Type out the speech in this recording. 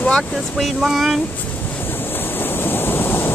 Walk this weed line.